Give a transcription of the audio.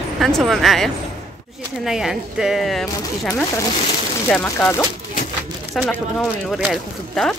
هانتوما معايا. جيت هنايا عند مول بيجامات، غادي نشوف شي بيجامه cadeau حتى ناخذها ونوريها لكم في الدار.